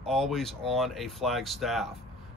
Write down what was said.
Always on a flag staff.